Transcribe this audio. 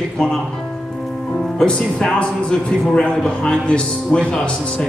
Pick one up. We've seen thousands of people rally behind this with us and say,